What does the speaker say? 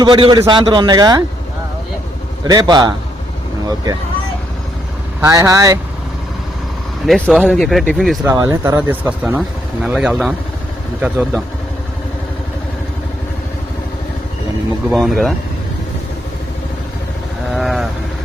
పోటీలు కూడా సాయంత్రం ఉన్నాయిగా, రేపా? Okay. Hi hi. అంటే సోహల్కి ఇక్కడే టిఫిన్ తీసుకురావాలి, తర్వాత తీసుకొస్తాను. మెల్లగా వెళ్దాం, ఇంకా చూద్దాం. ఇదిగోండి, ముగ్గు బాగుంది కదా.